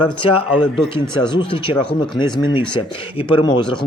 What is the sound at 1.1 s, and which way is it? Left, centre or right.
Speech, centre.